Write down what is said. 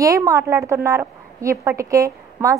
ఏం మాట్లాడుతున్నారు? ఇప్పటికే మా